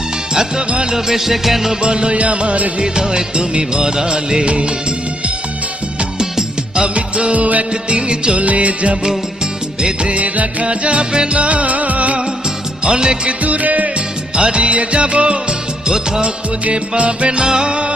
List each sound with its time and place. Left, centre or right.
0.9 s music: centre
1.8 s music: right
2.1 s music: right
2.8 s music of bollywood: right
6.8 s music: right
7.3 s music: right
7.7 s music: right
8.4 s music: right
11.3 s music: right
12.8 s music: right
13.4 s music: right
14.3 s music: right
16.7 s music: right